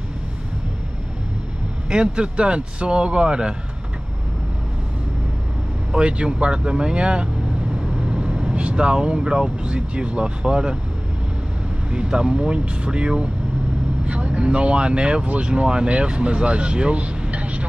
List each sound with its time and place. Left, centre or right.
1.9 s speech: right
5.9 s speech: right
11.9 s speech: right